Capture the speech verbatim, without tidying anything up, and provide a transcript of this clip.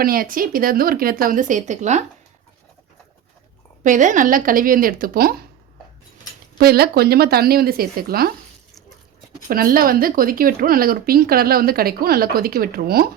பண்ணியாச்சு. இப்போ இதை வந்து ஒரு கிணத்துல வந்து சேர்த்துக்கலாம். இப்போ இதை நல்லா கழுவி வந்து எடுத்துப்போம். இப்போ இதில் கொஞ்சமாக தண்ணி வந்து சேர்த்துக்கலாம். இப்போ நல்லா வந்து கொதிக்க விட்டுருவோம். நல்லா ஒரு பிங்க் கலரில் வந்து கிடைக்கும். நல்லா கொதிக்க விட்டுருவோம்.